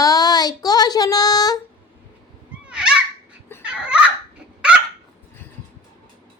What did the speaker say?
ওই, কই শোনো?